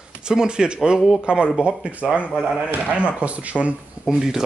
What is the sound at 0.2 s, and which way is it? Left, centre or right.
Speech, centre.